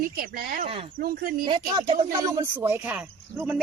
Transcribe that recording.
นี่เก็บแล้ว ค่ะ รุ่งขึ้นนี้ และชอบจะตรงที่ว่าลูกมันสวยค่ะ ลูกมัน